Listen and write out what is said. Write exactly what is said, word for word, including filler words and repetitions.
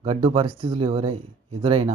గడ్డు పరిస్థితులు ఎవరై ఎదురైనా.